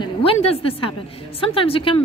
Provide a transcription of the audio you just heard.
When does this happen? Sometimes you come.